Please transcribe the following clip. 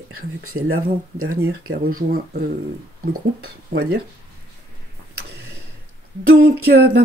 Vu que c'est l'avant-dernière qui a rejoint le groupe, on va dire. Donc, ben.